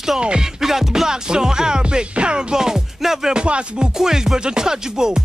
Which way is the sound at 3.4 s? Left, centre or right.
Right.